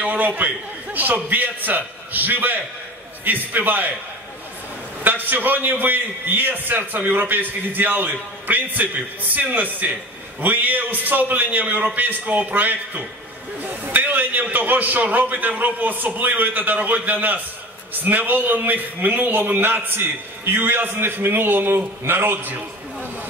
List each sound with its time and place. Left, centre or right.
0.0 s a man's voice: right
5.0 s a man's voice: right